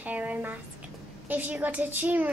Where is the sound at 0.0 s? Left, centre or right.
Right.